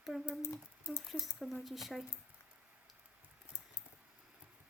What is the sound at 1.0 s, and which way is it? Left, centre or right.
Speech, centre.